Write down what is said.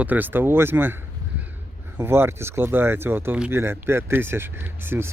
308. Вартість складає цього автомобіля 5700.